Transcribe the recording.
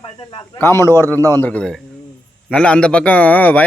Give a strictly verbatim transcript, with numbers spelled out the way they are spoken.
Compound ஓரத்துல தான் வந்திருக்குது. நல்லா அந்த பக்கம் வய.